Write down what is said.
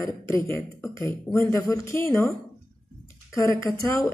Brigade. Okay, when the volcano Krakatau.